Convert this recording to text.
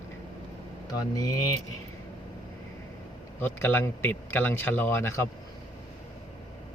ตอนนี้ รถกำลังติดกำลังชะลอนะครับ